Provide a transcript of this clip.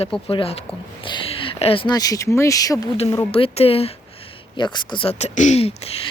По порядку. Значить, ми що будемо робити, як сказати,